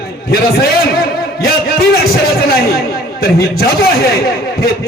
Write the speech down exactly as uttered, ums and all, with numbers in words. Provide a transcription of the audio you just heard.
हे रसायन या तीन अक्षराचं नाही, तर ही जादू आहे. हे.